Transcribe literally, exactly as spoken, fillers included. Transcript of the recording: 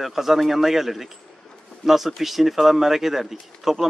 Kazanın yanına gelirdik. Nasıl piştiğini falan merak ederdik. Toplam.